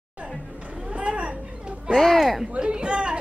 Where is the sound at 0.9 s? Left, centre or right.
Right.